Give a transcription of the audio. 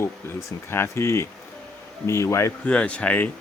หรือสินค้าที่ มีไว้เพื่อใช้